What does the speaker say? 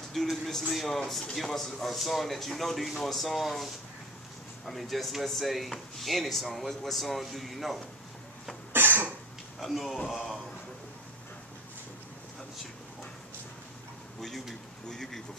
Do this, Miss Lee. Give us a song that you know. Do you know a song? I mean, just let's say any song. What song do you know? I know. I have to check the phone. Will you be